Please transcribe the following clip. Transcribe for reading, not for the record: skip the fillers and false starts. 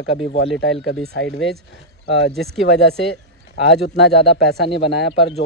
कभी वॉलेटाइल कभी साइडवेज, जिसकी वजह से आज उतना ज़्यादा पैसा नहीं बनाया। पर जो